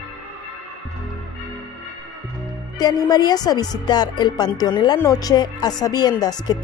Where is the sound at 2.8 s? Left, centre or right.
Centre.